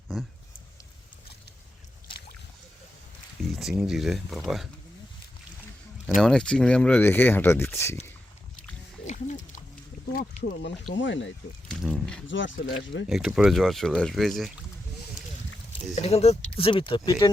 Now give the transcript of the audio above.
হ্যাঁ? এই চিংড়ি রে বাবা, মানে অনেক চিংড়ি আমরা রেখে হাঁটা দিচ্ছি। মানে সময় নাই তো, জোয়ার চলে আসবে, একটু পরে জোয়ার চলে আসবে। এই যে এটা কিন্তু জীবিত, পিঠে।